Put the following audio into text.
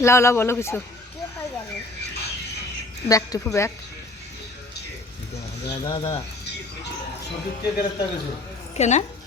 লাও লাও, বলো কিছু। Back Tipu back. দাঁড়া দাঁড়া। শফিককে গ্রেপ্তার করেছে। কেন?